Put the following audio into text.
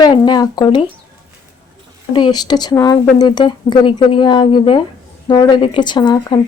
ಎಣ್ಣೆ ಹಾಕ್ಕೊಳ್ಳಿ. ನೋಡಿ ಎಷ್ಟು ಚೆನ್ನಾಗಿ ಬಂದಿದೆ, ಗರಿ ಗರಿಯಾಗಿದೆ, ನೋಡೋದಕ್ಕೆ ಚೆನ್ನಾಗಿ ಕಾಣ್ತಾ.